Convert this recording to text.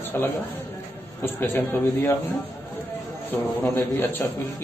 अच्छा लगा। कुछ पेशेंट को भी दिया हमने, तो उन्होंने भी अच्छा फील किया।